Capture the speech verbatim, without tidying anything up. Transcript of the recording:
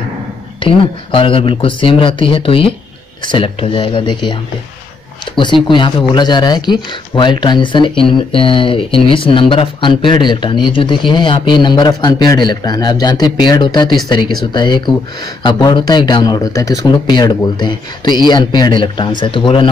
ठीक ना। और अगर बिल्कुल सेम रहती है तो ये सेलेक्ट हो जाएगा। देखिए यहाँ पे उसी को यहाँ पे बोला जा रहा है कि while transition in in which number of unpaired electron, ये जो देखिए है यहाँ पे number of unpaired electron है। आप जानते हैं पेयर्ड होता है तो इस तरीके से होता है, एक अपवर्ड होता है एक डाउनवर्ड होता है, तो इसको हम लोग पेयर्ड बोलते हैं। तो ये अनपेयर्ड इलेक्ट्रॉन्स है। तो बोला।